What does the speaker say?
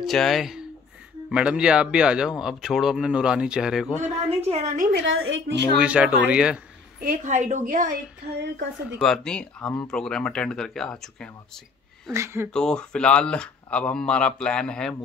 चाय। मैडम जी आप भी आ जाओ, अब छोड़ो अपने नूरानी चेहरे को। नूरानी चेहरा नहीं, मेरा एक निशान मूवी सेट हो रही है, एक हाइड हो गया, एक हल्का सा दिख। बात नहीं, हम प्रोग्राम अटेंड करके आ चुके हैं वापसी। तो फिलहाल अब हमारा प्लान है।